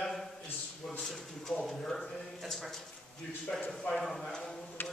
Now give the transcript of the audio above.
F is what is typically called merit pay. That's correct. Do you expect a fight on that one with the